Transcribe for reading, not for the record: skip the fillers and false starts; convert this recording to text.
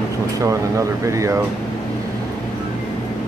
Which we'll show in another video.